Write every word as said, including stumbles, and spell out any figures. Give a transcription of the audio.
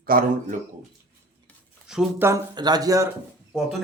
কারণ লক্ষ্য। সুলতান রাজিয়ার পতন।